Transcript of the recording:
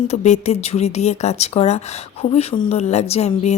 কিন্তু বেতের ঝুড়ি দিয়ে কাজ করা, খুবই সুন্দর লাগছে।